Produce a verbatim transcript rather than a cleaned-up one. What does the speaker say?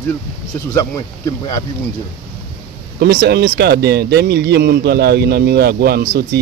Di l, se sou zam mwen ke m pran apui pou m di l. Komisè Muscadin, dè milye moun pran lari nan Miragwàn soti.